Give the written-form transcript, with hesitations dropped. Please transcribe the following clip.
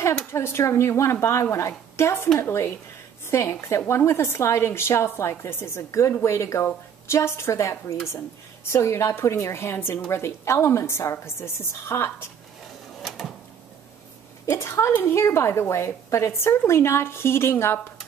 Have a toaster oven, you want to buy one, I definitely think that one with a sliding shelf like this is a good way to go, just for that reason. So you're not putting your hands in where the elements are, because this is hot. It's hot in here, by the way, but it's certainly not heating up.